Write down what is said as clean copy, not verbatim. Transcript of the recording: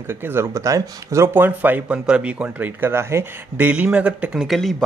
करके जरूर बताएं। 0.51 पर अभी कॉइन ट्रेड कर रहा है। डेली में अगर टेक्निकली।